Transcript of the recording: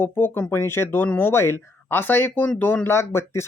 Oppo कंपनीचे दोन mobile असा एकूण 2,32.